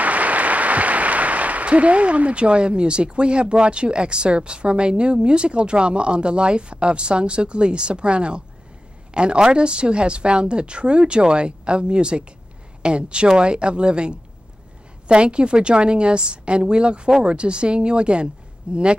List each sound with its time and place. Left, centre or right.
0.0 s a woman's voice: right